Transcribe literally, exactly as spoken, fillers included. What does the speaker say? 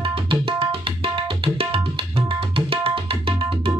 (no speech)